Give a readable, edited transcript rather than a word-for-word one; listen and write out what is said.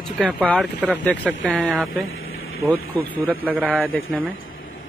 चुके हैं पहाड़ की तरफ, देख सकते हैं यहाँ पे बहुत खूबसूरत लग रहा है देखने में।